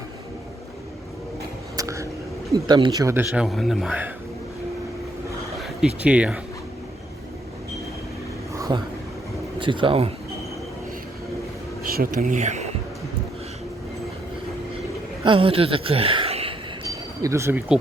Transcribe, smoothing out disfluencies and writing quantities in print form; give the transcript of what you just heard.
Там нічого дешевого немає. Ікея. Ха. Цікаво, що там є. А от і таке. Іду собі куплю.